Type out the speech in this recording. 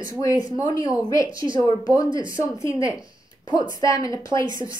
That's worth money or riches or abundance, something that puts them in a place of